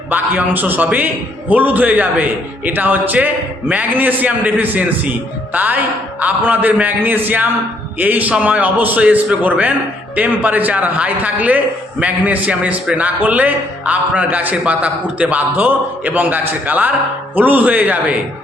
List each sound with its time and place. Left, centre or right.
0.1 s a man's voice: right